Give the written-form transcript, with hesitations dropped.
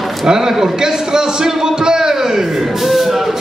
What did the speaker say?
Orchestra, s'il vous plaît.